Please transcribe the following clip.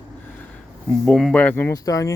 В бомбезному стані.